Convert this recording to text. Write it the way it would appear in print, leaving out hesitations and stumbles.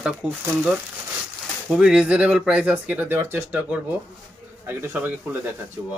খুব সুন্দর, খুবই রিজনেবল প্রাইস আজকে এটা দেওয়ার চেষ্টা করব। আগে এটা সবাইকে খুলে দেখাচ্ছি।